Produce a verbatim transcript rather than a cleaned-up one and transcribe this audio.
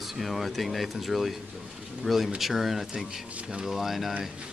You know, I think Nathan's really, really maturing. I think, you know, the Illini.